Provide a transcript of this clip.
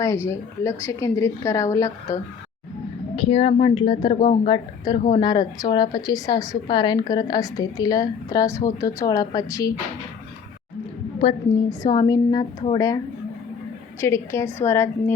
पाहिजे. लक्ष केंद्रित करावं लागतं. खेळ म्हटलं तर गोंगाट तर होणारच. चोळप्पाची सासू पारायण करत असते. तिला त्रास होतो. चोळप्पाची पत्नी स्वामींना थोड्या चिडक्या स्वरात.